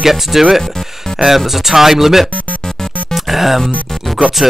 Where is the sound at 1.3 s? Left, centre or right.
Centre.